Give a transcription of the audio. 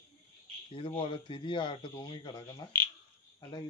ഇതുപോലെ തിരിയായിട്ട് തൂങ്ങിക്കിടക്കുന്ന, അല്ലെങ്കിൽ.